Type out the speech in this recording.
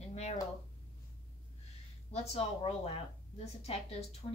And Marill. Let's all roll out. This attack does 20.